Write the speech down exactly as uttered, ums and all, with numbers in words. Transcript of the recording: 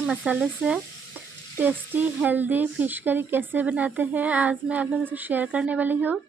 मसाले से tasty healthy fish curry कैसे बनाते हैं, आज मैं आप लोगों से शेयर करने वाली हूँ।